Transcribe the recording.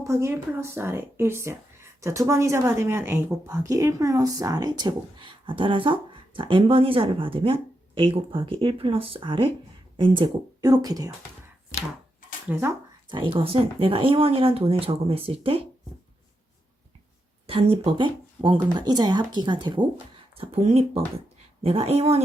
곱하기 1 플러스 R의 1승. 자, 두 번 이자 받으면 A 곱하기 1 플러스 R의 제곱. 따라서 자, n번 이자를 받으면 A 곱하기 1 플러스 R의 n제곱. 이렇게 돼요. 자, 그래서 자, 이것은 내가 A1이란 돈을 저금했을 때 단리법의 원금과 이자의 합계가 되고, 자, 복리법은 내가 A1